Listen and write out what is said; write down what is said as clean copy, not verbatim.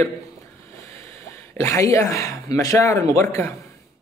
الحقيقة مشاعر المباركة.